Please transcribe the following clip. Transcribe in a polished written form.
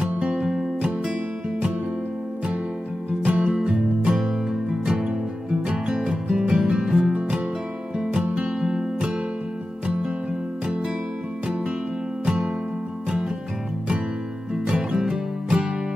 (no speech)